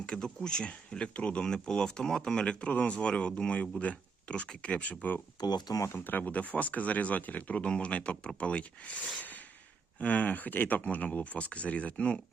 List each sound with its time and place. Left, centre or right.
0.0 s speech: centre